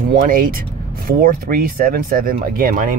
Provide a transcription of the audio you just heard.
184377. Again, my name